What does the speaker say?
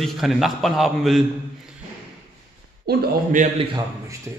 Ich keine Nachbarn haben will und auch mehr Blick haben möchte.